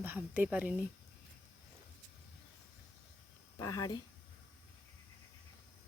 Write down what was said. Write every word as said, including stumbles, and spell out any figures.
ভাবতেই পারিনি। পাহাড়ে।